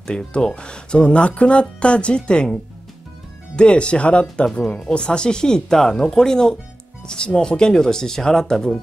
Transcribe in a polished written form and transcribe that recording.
っていうと、その亡くなった時点で支払った分を差し引いた残りのもう保険料として支払った分。